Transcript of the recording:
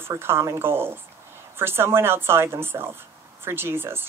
For common goals, for someone outside themselves, for Jesus.